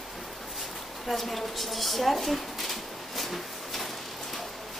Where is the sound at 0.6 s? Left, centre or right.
Centre.